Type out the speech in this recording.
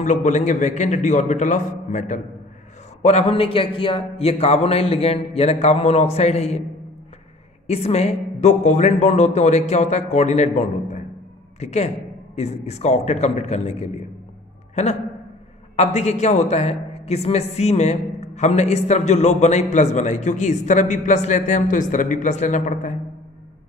लोग बोलेंगे vacant d orbital of metal. और अब हमने क्या किया, ये कार्बोनाइल लिगेंड यानी कार्बन मोनोऑक्साइड है ये, इसमें दो कोवलेंट बॉन्ड होते हैं और एक क्या होता है, कोऑर्डिनेट बॉन्ड होता है, ठीक है, इसका ऑक्टेट कंप्लीट करने के लिए, है ना। अब देखिए क्या होता है कि इसमें सी में हमने इस तरफ जो लोब बनाई प्लस बनाई, क्योंकि इस तरफ भी प्लस लेते हैं हम तो इस तरफ भी प्लस लेना पड़ता है।